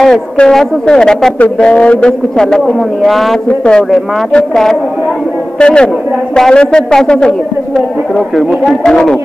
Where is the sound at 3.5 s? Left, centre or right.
Centre.